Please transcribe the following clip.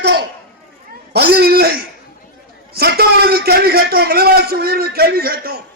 பதில் இல்லை. சட்டம் ஒழுங்கு கேள்வி கேட்டோம், விலைவாசி உயர்வு கேள்வி கேட்டோம்.